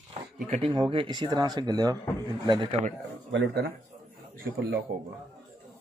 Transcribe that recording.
ये कटिंग हो गई। इसी तरह से गला लेदर का वेलवेट का ना इसके ऊपर लॉक होगा।